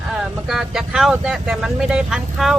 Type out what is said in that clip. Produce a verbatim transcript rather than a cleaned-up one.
เออมันก็จะเข้าแต่แต่มันไม่ได้ทันเข้า